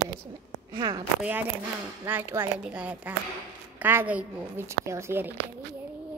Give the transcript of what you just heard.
इसमें। हाँ आपको याद है ना, लास्ट वाले दिखाया था। कहाँ गई वो विच के ये रही।